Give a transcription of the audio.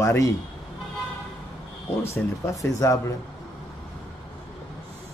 Or ce n'est pas faisable.